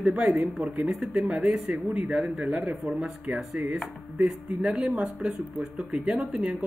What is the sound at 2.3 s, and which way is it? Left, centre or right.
Speech, centre.